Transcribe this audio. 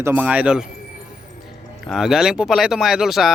Ito mga idol. Galing po pala ito mga idol sa